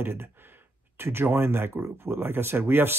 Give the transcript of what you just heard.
To join that group. Like I said, we have